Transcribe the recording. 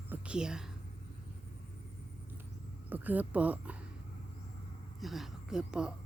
บักเขือ บักเขือเปราะนะคะ บักเขือเปราะ